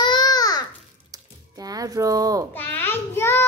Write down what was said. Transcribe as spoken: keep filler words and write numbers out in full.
Cá rô. Cá rô.